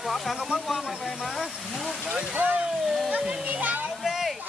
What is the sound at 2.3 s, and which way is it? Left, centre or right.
Speech, right.